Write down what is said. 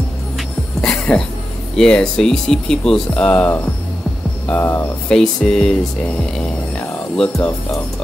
Yeah, so you see people's faces and look of